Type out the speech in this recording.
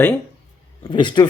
West.